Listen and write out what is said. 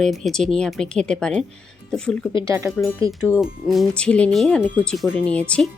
ভেজে নিয়ে আপনি খেতে পারেন। তো ফুলকপির ডাঁটাগুলোকে একটু ছিলে নিয়ে আমি কুচি করে নিয়েছি।